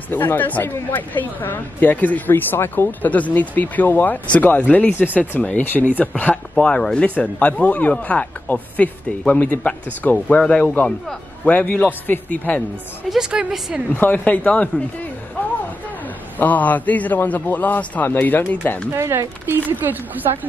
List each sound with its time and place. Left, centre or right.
0.1 s speech: left
10.6 s speech: left
13.1 s a woman's voice: centre
13.9 s speech: left
16.3 s speech: left
18.9 s speech: right